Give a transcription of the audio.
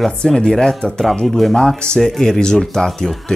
Relazione diretta tra VO2 max e risultati ottenuti.